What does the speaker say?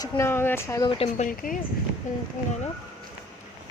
నగర్ సాయిబాబా టెంపుల్కి వెళ్తున్నాను.